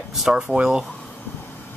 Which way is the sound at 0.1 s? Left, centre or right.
Centre.